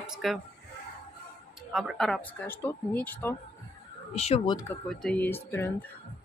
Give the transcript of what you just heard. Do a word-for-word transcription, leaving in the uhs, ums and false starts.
Арабское, арабское что-то, нечто. Еще вот какой-то есть бренд.